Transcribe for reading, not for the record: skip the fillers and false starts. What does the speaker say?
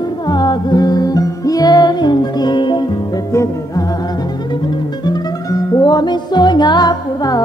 Verdade e a mentir para te agradar. O homem sonha acordar.